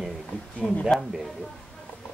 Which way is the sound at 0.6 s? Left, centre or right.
Left.